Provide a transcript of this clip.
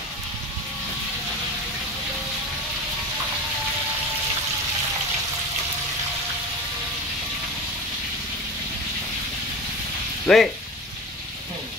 Le.